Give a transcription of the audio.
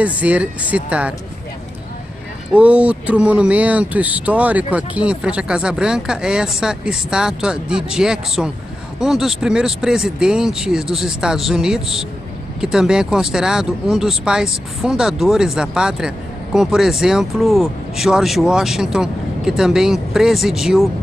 Exercitar. Outro monumento histórico aqui em frente à Casa Branca é essa estátua de Jackson, um dos primeiros presidentes dos Estados Unidos, que também é considerado um dos pais fundadores da pátria, como por exemplo George Washington, que também presidiu